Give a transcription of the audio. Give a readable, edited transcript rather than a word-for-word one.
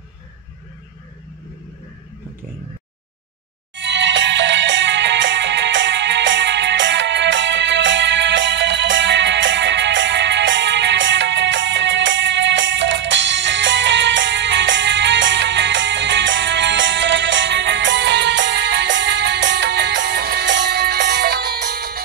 Oke.